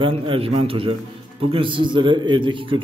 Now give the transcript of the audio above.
Ben Ercüment Hoca. Bugün sizlere evdeki kötü